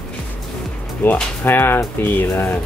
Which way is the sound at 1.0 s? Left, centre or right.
Left.